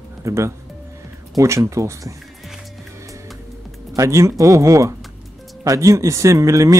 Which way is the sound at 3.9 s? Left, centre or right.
Right.